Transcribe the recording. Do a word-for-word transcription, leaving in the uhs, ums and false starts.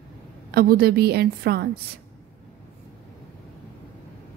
Abu Dhabi and France.